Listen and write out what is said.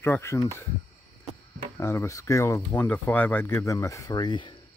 Instructions, out of a scale of 1 to 5, I'd give them a 3.